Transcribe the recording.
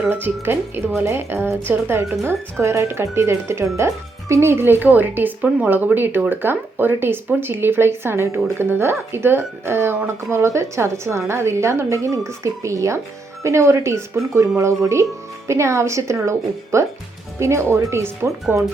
ഉള്ള ചിക്കൻ ഇതുപോലെ ചെറുതായിട്ടൊന്ന് സ്ക്വയറായിട്ട് കട്ട് ചെയ്തെടുത്തിട്ടുണ്ട്. പിന്നെ ഇതിലേക്ക് 1 ടീസ്പൂൺ മുളക് പൊടി ഇട്ട് കൊടുക്കാം. 1 teaspoon chilli flakes ആണ് ഇട്ട് കൊടുക്കുന്നത്. ഇത് ഉണക്കമുളക് ചതച്ചതാണ്, അതില്ലാന്നുണ്ടെങ്കിൽ നിങ്ങൾക്ക് സ്കിപ്പ് ചെയ്യാം. പിന്നെ 1 ടീസ്പൂൺ കുരുമുളക് പൊടി, പിന്നെ ആവശ്യത്തിനുള്ള ഉപ്പ്, പിന്നെ 1 ടീസ്പൂൺ.